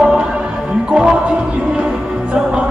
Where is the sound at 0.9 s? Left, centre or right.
Centre.